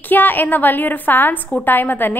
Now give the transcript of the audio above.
എന്ന വലിയൊരു ഫാൻസ് കൂട്ടായ്മ തന്നെ.